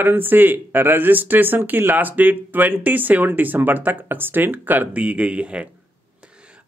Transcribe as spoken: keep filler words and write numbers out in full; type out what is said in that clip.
कारण से रजिस्ट्रेशन की लास्ट डेट सत्ताईस दिसंबर तक एक्सटेंड कर दी गई है।